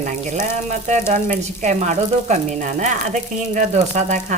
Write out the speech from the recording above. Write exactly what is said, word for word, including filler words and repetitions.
ತಿನ್ನಂಗಿಲ್ಲ. ಮತ್ತು ದೊಣ್ಣೆ ಮೆಣ್ಸಿನ್ಕಾಯಿ ಮಾಡೋದು ಕಮ್ಮಿ ನಾನು. ಅದಕ್ಕೆ ಹಿಂಗೆ ದೋಸಾದಾಗ.